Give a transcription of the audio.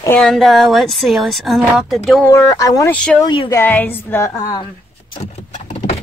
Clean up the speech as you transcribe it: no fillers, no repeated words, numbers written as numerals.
And let's see, let's unlock the door. I want to show you guys the